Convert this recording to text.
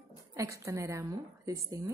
Έξω από τα νερά μου αυτή τη στιγμή.